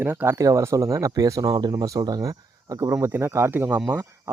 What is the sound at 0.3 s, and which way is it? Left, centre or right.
Speech, right.